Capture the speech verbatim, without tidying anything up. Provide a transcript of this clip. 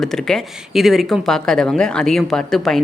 கொடுத்துருக்கேன். இது வரைக்கும் பார்க்காதவங்க அதையும் பார்த்து பயன்.